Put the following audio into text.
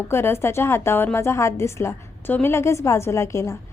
लवकरच त्याच्या हातावर माझा हात दिसला, जो मी लगेच बाजूला केला.